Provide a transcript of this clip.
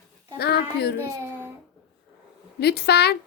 Ne yapıyoruz? Lütfen.